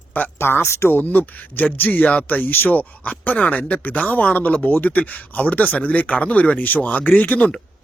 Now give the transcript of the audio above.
പാസ്റ്റോ ഒന്നും ജഡ്ജ് ചെയ്യാത്ത ഈശോ അപ്പനാണ്, എന്റെ പിതാവാണെന്നുള്ള ബോധ്യത്തിൽ അവിടുത്തെ സന്നിധിയിലേക്ക് കടന്നു വരുവാൻ ഈശോ ആഗ്രഹിക്കുന്നുണ്ട്.